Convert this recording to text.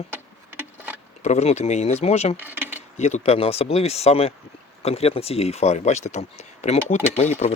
Провернути ми її не зможемо. Є тут певна особливість саме конкретно цієї фари. Бачите, там прямокутник, ми її провернути.